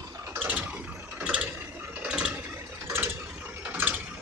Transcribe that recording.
(no speech)